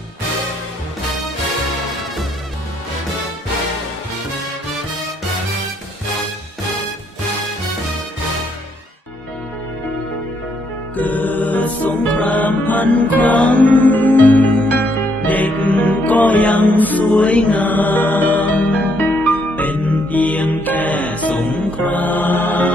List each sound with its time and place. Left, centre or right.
11.0 s music: left